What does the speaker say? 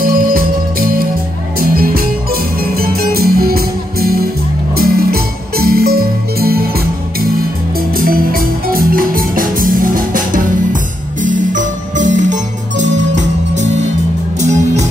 (no speech)